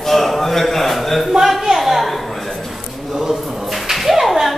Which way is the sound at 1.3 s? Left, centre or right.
Centre.